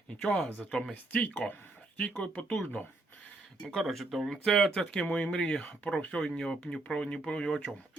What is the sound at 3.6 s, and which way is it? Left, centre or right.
Speech, centre.